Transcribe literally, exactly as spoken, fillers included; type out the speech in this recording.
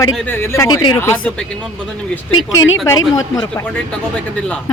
Thirty three rupees. ಇನ್ನೊಂದು ಬಂದು ನಿಮ್ಗೆ ಇಷ್ಟೇ Pick any ಬರೀ ಮೂವತ್ಮೂರು ರೂಪಾಯಿ. ಕ್ವಾಂಟಿಟಿ ತಗೋಬೇಕಂದಿಲ್ಲ.